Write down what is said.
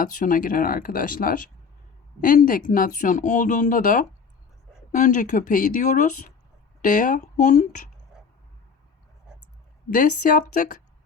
Girer arkadaşlar. N-Deklination olduğunda da önce köpeği diyoruz. Der Hund. Des yaptık.